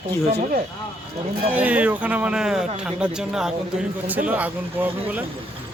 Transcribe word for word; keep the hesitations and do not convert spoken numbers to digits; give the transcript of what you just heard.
কি হয়েছিল? এই ওখানে মানে ঠান্ডার জন্য আগুন তৈরি করছিল, আগুন পোহাবে বলে।